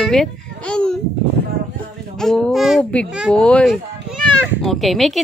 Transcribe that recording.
Bit. Oh, big boy. Okay, make it.